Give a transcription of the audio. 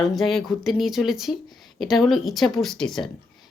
দারুণ জায়গায় ঘুরতে নিয়ে চলেছি। এটা হলো ইছাপুর স্টেশন।